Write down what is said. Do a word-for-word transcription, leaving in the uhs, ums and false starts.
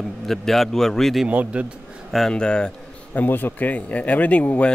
The, the hardware ready, modded, and uh, and was okay. Everything went.